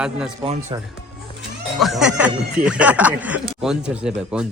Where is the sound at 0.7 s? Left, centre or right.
Centre.